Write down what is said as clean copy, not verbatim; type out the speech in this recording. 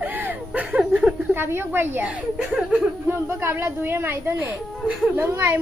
Kabiyok baiya. No émpé kabla duyém aidone. Nom ngo.